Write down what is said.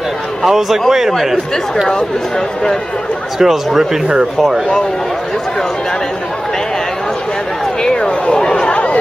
I was like, wait a minute. Who's this girl? This girl's good. This girl's ripping her apart. Whoa, this girl's got it in the bag. Unless she has a terrible.